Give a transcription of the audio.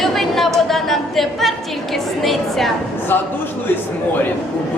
Живильна вода нам тепер тільки сниться. Задушливий сморід.